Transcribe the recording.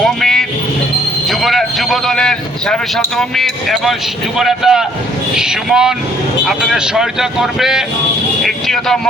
অমিত, যুব দলের সাবেক সদস্য অমিত এবং যুবনেতা সুমন আপনাদের সহায়তা করবে। একটি।